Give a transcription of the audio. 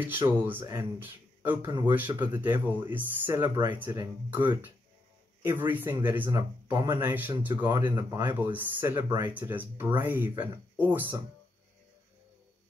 Rituals and open worship of the devil is celebrated and good. Everything that is an abomination to God in the Bible is celebrated as brave and awesome.